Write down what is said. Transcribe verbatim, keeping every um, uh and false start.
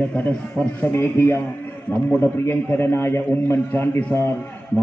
കരസ്പർശമേകിയ നമ്മുടെ പ്രിയങ്കരനായ ഉമ്മൻചാണ്ടി സാർ.